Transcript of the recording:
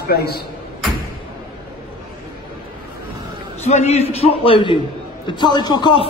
Space. So when you use for truck loading, the Teletruk off.